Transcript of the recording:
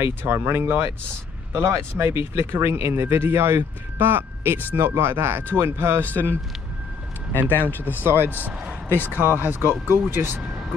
Daytime running lights. The lights may be flickering in the video, but it's not like that at all in person. And down to the sides, this car has got gorgeous